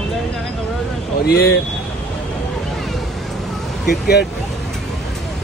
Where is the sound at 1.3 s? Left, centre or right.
Left.